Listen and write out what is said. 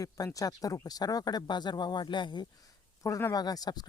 75 रुपये. सर्वकडे बाजारभाव वाढले आहे. पूर्ण भागात सबस्क्राईब.